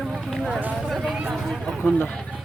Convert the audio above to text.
Okundu herhalde. Okundu.